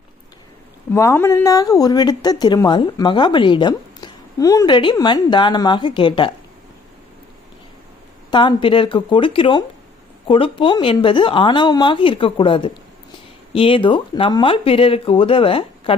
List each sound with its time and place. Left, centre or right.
0.9 s speech: centre
8.3 s speech: centre